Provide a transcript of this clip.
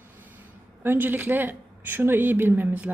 Öncelikle şunu iyi bilmemiz lazım.